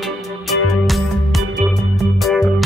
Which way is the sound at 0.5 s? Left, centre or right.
Left.